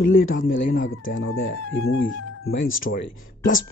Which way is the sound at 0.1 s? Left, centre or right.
Left.